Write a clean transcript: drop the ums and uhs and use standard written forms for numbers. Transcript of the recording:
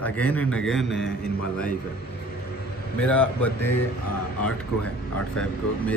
Again and again in my life. मेरा birthday 8 को है, 8 फेब को।